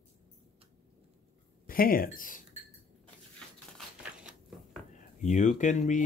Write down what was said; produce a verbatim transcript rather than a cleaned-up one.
Pants. You can read.